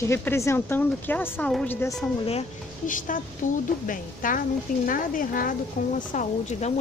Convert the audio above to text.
Representando que a saúde dessa mulher está tudo bem, tá? Não tem nada errado com a saúde da mulher.